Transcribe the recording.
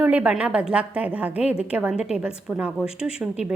ಈರುಳ್ಳಿ ಬಣ್ಣ ಬದಲಾಗ್ತಾ ಇದ್ದ ಹಾಗೆ ಇದಕ್ಕೆ 1 ಟೇಬಲ್ ಸ್ಪೂನ್ ಆಗುವಷ್ಟು ಶುಂಠಿ.